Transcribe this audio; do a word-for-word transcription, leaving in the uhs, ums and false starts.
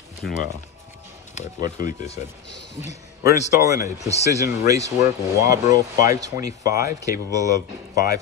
Well, what, what Felipe said. We're installing a Precision Racework Walbro five twenty-five capable of five.